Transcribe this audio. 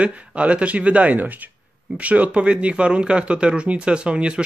ale też i wydajność. Przy odpowiednich warunkach to te różnice są niesłyszalne.